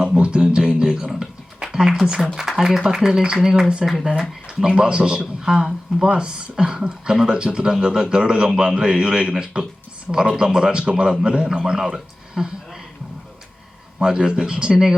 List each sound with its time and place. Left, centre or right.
0.0 s a sound: right
2.3 s speech: centre
4.4 s speech: right
8.7 s speech: right
14.0 s speech: centre